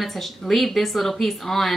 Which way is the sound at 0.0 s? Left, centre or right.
Centre.